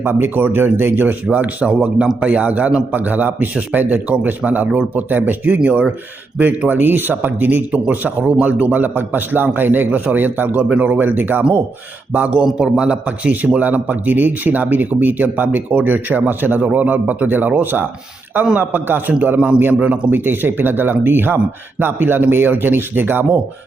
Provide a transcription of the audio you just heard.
Public Order and Dangerous Drugs na huwag nang payagan ng pagharap ni suspended Congressman Arnolfo Teves Jr. virtually sa pagdinig tungkol sa karumal-dumal na pagpaslang kay Negros Oriental Governor Roel Degamo. Bago ang formal na pagsisimula ng pagdinig, sinabi ni Committee on Public Order Chairman Senador Ronald Bato de la Rosa ang napagkasunduan ng mga miyembro ng komite sa ipinadalang liham na apila ni Mayor Janice Degamo.